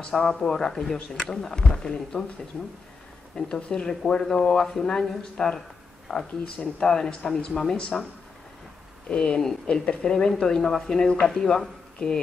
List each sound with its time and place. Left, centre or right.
0.2 s speech: centre
3.3 s speech: centre
9.1 s speech: centre